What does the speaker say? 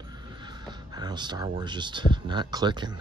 I don't know, Star Wars just not clicking.